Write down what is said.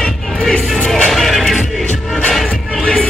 Beast.